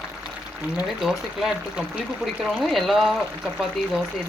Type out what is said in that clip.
உண்மையாகவே தோசைக்கெலாம் எடுத்துக்கலாம். புளிப்பு பிடிக்கிறவங்க எல்லா சப்பாத்தி, தோசை.